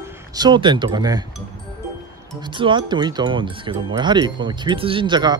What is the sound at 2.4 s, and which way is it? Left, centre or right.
Speech, centre.